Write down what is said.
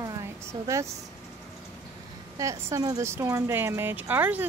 Alright, so that's some of the storm damage. Ours